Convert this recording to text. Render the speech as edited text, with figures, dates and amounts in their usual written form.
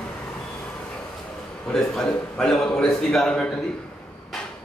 ఒకటే మళ్ళీ ఒకటే శ్రీకారం పెట్టండి.